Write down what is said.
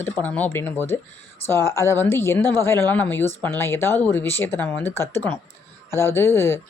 பண்ணணும் அப்படின்னும் போது, ஸோ அதை வந்து எந்த வகையிலலாம் நம்ம யூஸ் பண்ணலாம், ஏதாவது ஒரு விஷயத்தை நம்ம வந்து கற்றுக்கணும். அதாவது.